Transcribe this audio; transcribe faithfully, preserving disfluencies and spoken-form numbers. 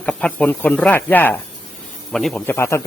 กับพัดพลคนรากหญ้า วันนี้ผมจะพาท่าน